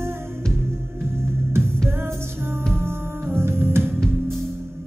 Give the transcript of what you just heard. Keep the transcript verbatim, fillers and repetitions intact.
Felt.